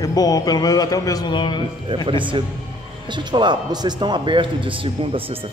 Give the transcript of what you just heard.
É bom, pelo menos até o mesmo nome, né? É parecido. Deixa eu te falar, vocês estão abertos de segunda a sexta-feira?